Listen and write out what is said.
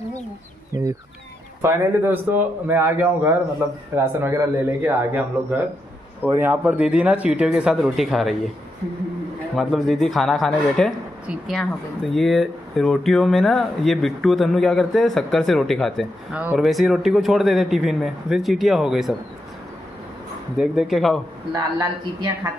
ये देखो। फाइनली दोस्तों मैं आ गया हूँ घर, मतलब राशन वगैरह ले लेके आ गया हम लोग घर। और यहाँ पर दीदी ना चींटियों के साथ रोटी खा रही है, मतलब दीदी खाना खाने बैठे चींटियाँ हो गई। तो ये रोटियों में ना ये बिट्टू तन्नू क्या करते हैं, शक्कर से रोटी खाते हैं और वैसी रोटी को छोड़ देते टिफिन में, फिर चींटियाँ हो गई सब। देख देख के खाओ, लाल लाल चींटियाँ खाते।